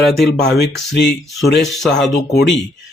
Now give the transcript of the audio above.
भाविक श्री सुरेश सहादू कोडी.